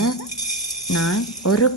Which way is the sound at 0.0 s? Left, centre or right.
Left.